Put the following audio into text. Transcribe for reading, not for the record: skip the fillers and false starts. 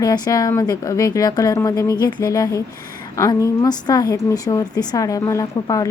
अशामध्ये वेगळ्या कलरमध्ये मी घेतलेल्या आहे आणि मस्त आहेत मीशोवरती साड्या, मला खूप आवडल्या.